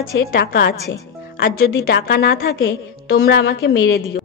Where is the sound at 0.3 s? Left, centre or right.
Left.